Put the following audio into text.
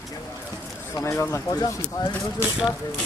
Sana eyvallah. Hocam hayırlı yolculuklar.